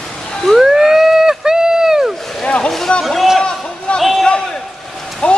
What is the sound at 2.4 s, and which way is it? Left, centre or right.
Boat, centre.